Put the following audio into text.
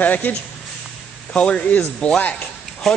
Package. Color is black.